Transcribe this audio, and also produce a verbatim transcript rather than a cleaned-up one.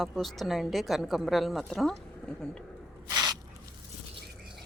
పూస్తున్నాయండి కనకాంబరాలు మాత్రం. ఇదిగోండి.